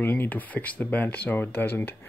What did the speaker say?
We'll need to fix the bed so it doesn't